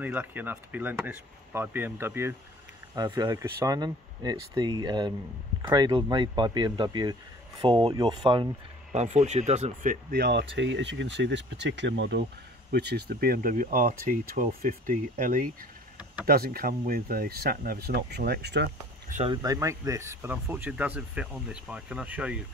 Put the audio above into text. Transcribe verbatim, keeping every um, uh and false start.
Lucky enough to be lent this by B M W of uh, Goseinan. It's the um, cradle made by B M W for your phone, but unfortunately it doesn't fit the R T. As you can see, this particular model, which is the B M W R T twelve fifty L E, doesn't come with a sat-nav. It's an optional extra. So they make this, but unfortunately it doesn't fit on this bike, and I'll show you.